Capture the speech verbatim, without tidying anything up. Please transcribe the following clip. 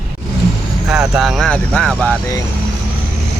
ค่าทางห้าสิบห้าบาทเอง